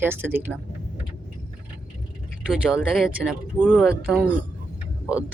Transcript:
আসতে দেখলাম। একটু জল দেখা যাচ্ছে না, পুরো একদম।